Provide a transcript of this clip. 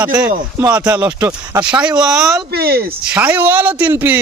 মাথা নষ্ট। আর Sahiwal piece. শাহিওয়ালও 3 piece.